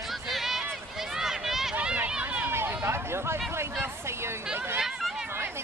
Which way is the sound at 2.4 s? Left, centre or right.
Right.